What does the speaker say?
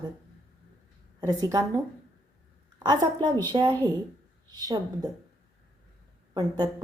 रसिकांनो, आज आपला विषय आहे शब्द. पण तत्पूर्वी.